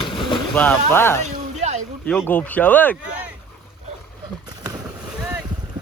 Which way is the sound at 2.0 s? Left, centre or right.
Centre.